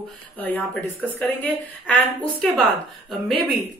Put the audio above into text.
यहाँ पर डिस्कस करेंगे। एंड उसके बाद मे बी।